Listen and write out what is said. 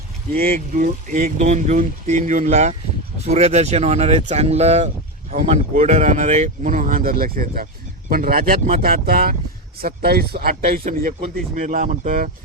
1, 2 जून, 3 जूनला सूर्यदर्शन होणार आहे, चांगलं हवामान कोरडं राहणार आहे, म्हणून हा अंदाज लक्षात घ्यायचा. पण राज्यात मात्र आता 27, 28 आणि 29 मेला म्हणतं.